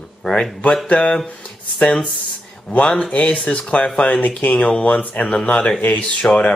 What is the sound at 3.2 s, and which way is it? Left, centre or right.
Speech, left.